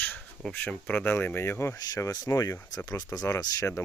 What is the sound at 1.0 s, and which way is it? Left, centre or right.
Speech, left.